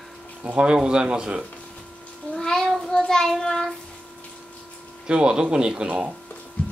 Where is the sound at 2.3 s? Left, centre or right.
Centre.